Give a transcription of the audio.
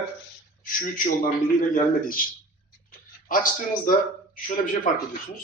Şu üç yoldan biriyle gelmediği için. Açtığınızda şöyle bir şey fark ediyorsunuz.